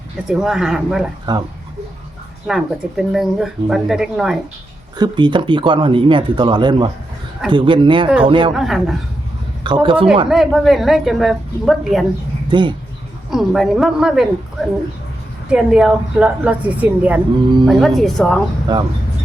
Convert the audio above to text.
ก็สิว่าหาบ่ล่ะ ครับ น้ำก็สิเป็นหนึ่งอยู่ ฝันแต่เด็กน้อย คือปีตั้งปีก่อนวันนี้แม่ถือตลอดเลยแม่นบ่ ถือเว้นแน่ เขาแน่ เว้นว่าหั่นน่ะ เขาเกือบซุงวด บ่เว้นเลย บ่เว้นเลยจนว่าเบิดเดือน เด้ บัดนี้มาเว้นเดือนเดียว แล้วสิสิ้นเดือน บัดนี้วันที่ 2 ครับ